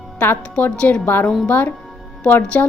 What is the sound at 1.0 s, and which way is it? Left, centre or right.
A woman's voice, left.